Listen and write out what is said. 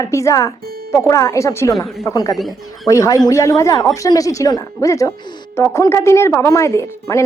Pizza, pakora এসব ছিল না তখনকার দিনে। ওই হয় মুড়ি আলু ভাজা, অপশন বেশি ছিল না, বুঝেছো? তখনকার দিনের বাবা মায়েদের মানে।